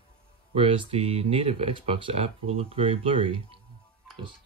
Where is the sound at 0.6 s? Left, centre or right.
Centre.